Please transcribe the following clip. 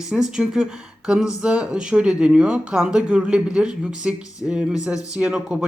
Çünkü kanınızda şöyle deniyor, kanda görülebilir yüksek mesela siyanokobalamin.